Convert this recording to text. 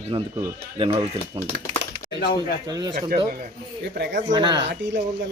ధన్యవాదాలు తెలుపుకుంటున్నాను. తెలియజేసుకుంటూ మన.